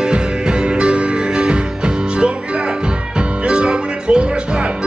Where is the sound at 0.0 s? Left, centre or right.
Right.